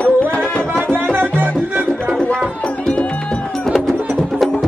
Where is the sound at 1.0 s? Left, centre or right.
Right.